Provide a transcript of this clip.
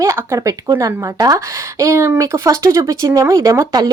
అక్కడ పెట్టుకున్నాను అనమాట. మీకు ఫస్ట్ చూపించిందేమో ఇదేమో తల్లి.